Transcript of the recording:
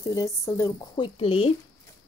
Through this a little quickly.